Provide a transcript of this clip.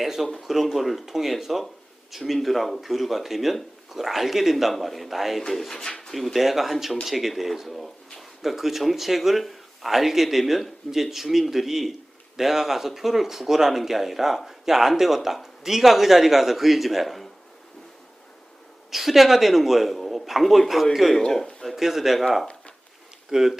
계속 그런 거를 통해서 주민들하고 교류가 되면 그걸 알게 된단 말이에요. 나에 대해서. 그리고 내가 한 정책에 대해서. 그러니까 그 정책을 알게 되면 이제 주민들이 내가 가서 표를 구걸하는 게 아니라 야, 안 되겠다. 네가 그 자리 가서 그 일 좀 해라. 추대가 되는 거예요. 방법이 그러니까 이게 바뀌어요. 그래서 내가 그